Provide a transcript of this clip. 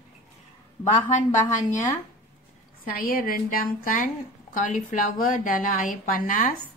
Bahan-bahannya, saya rendamkan cauliflower dalam air panas.